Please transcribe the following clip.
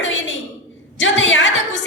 ಇನಿ ಜೊತೆಯಾದ.